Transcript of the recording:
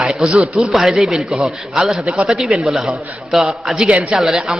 হুজুর তুর পাহাড়ে যাইবেন কহ, আল্লাহর সাথে কথা কইবেন বলে হ। তো আজি জ্ঞান আল্লাহরে।